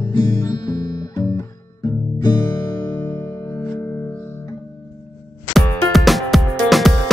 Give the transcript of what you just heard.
(no speech)